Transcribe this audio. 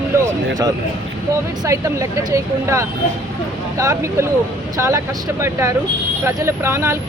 Covid సైతం లెక్క చేయకుండా కార్మికులు చాలా కష్టపడ్డారు. ప్రజల ప్రాణాలు.